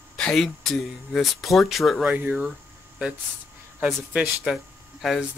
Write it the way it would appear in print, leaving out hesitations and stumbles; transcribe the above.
painting, this portrait right here that's has a fish that has